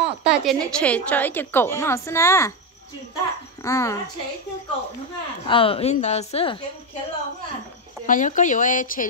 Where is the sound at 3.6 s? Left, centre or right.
Centre.